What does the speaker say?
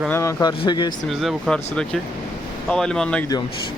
Hemen karşıya geçtiğimizde bu karşıdaki havalimanına gidiyormuş.